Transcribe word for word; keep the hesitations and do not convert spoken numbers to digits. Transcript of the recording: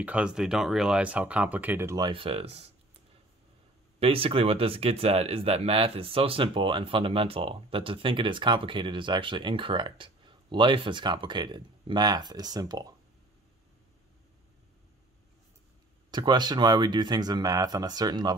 Because they don't realize how complicated life is. Basically, what this gets at is that math is so simple and fundamental that to think it is complicated is actually incorrect. Life is complicated. Math is simple. To question why we do things in math on a certain level